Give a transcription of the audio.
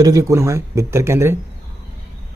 Degree কোণ হয় বৃত্তের কেন্দ্রে।